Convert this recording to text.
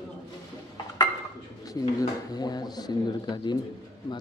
सिंदूर है आज, सिंदूर का दिन।